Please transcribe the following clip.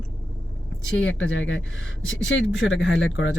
সেই একটা জায়গায় সেই বিষয়টাকে হাইলাইট করা।